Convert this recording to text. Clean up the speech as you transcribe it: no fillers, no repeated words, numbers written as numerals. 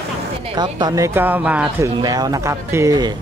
ครับตอนนี้ก็มาถึงแล้วนะครับที่